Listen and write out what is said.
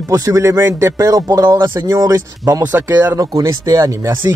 Posiblemente, pero por ahora, señores, vamos a quedarnos con este anime. Así